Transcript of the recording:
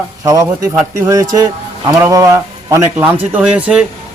সভাপতি প্রার্থী হয়েছে, আমরা বাবা অনেক লাঞ্ছিত হয়েছে।